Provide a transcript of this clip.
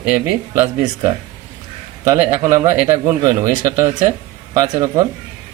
A B plus B square. তাহলে এখন আমরা এটা গুণ করে নেবো। স্কোয়ারটা হচ্ছে 5-এর ওপর।